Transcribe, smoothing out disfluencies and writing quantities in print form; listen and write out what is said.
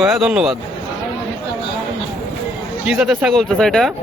হ্যাঁ, ধন্যবাদ। কি জাতের ছাগল চাচা এটা?